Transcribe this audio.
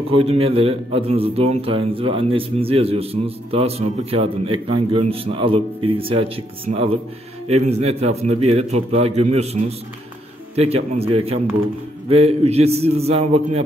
Koyduğum yerlere adınızı, doğum tarihinizi ve anne isminizi yazıyorsunuz. Daha sonra bu kağıdın ekran görüntüsünü alıp, bilgisayar çıktısını alıp evinizin etrafında bir yere toprağa gömüyorsunuz. Tek yapmanız gereken bu. Ve ücretsiz yıldızname bakımı.